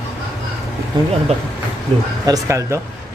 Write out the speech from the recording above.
Ano ba ito? Arroz caldo?